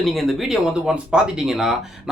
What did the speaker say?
நீங்கள் இந்த வீடியோ வந்து ஒன்ஸ் பார்த்துட்டீங்கன்னா.